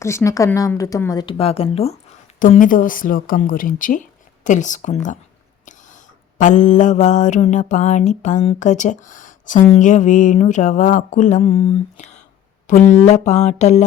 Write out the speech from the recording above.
కృష్ణకర్ణామృతం మొదటి భాగంలో 9వ శ్లోకం గురించి తెలుసుకుందాం. పల్లవారుణ పాణి పంకజ సంజ్ఞవేణురవాకులం పుల్లపాటల.